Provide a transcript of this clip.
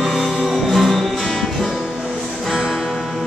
(no speech)